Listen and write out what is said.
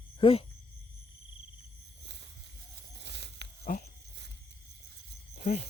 เฮ้ย เอ้า เฮ้ย